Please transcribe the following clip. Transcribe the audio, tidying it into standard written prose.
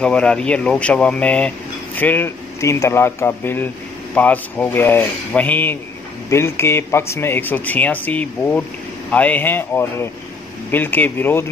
खबर आ रही है, लोकसभा में फिर 3 तलाक का बिल पास हो गया है। वहीं बिल के पक्ष में 186 वोट आए हैं और बिल के विरोध।